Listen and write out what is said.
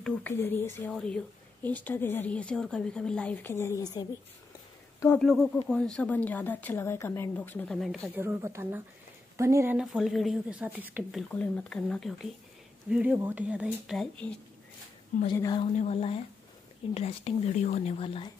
YouTube के ज़रिए से और इंस्टा के ज़रिए से और कभी कभी लाइव के ज़रिए से भी। तो आप लोगों को कौन सा बन ज़्यादा अच्छा लगा है कमेंट बॉक्स में कमेंट कर ज़रूर बताना। बने रहना फुल वीडियो के साथ, स्किप बिल्कुल भी मत करना क्योंकि वीडियो बहुत ही ज़्यादा मज़ेदार होने वाला है, इंटरेस्टिंग वीडियो होने वाला है।